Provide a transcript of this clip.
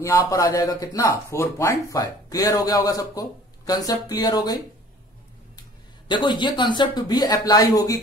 यहां पर आ जाएगा कितना, 4.5। क्लियर हो गया होगा सबको, कंसेप्ट क्लियर हो गई। देखो ये कंसेप्ट भी अप्लाई होगी।